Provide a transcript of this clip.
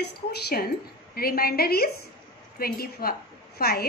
This question, remainder is 25.